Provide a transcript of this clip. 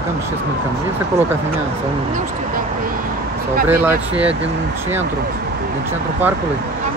Cam ce să mâncăm? Este acolo cafenea sau nu? Nu știu dacă e Sau vrei la aceea din centru, din centrul parcului?